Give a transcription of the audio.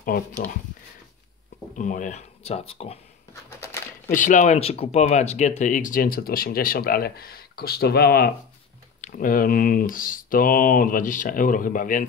Oto moje cacko. Myślałem, czy kupować GTX 980, ale kosztowała 120 euro chyba.